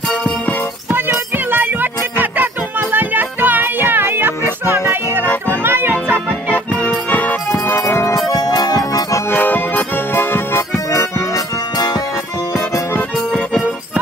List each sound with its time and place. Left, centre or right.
0.9 s music: right
7.1 s jingle bell: left
7.6 s music: left
8.3 s music: left
9.3 s music: left
10.9 s music: left